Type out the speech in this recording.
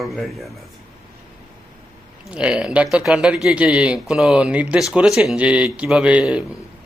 Guideline আছে। Doctor কান্ডারিকে কি কোনো নির্দেশ করেছেন যে কিভাবে?